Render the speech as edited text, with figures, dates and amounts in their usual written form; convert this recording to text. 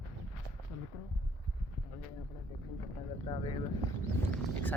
તો મિત્રો, હવે આપણે ટ્રેકિંગ કરતાં કરતાં હવે એક.